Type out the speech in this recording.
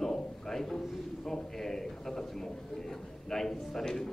の外国の方たちも来日されると。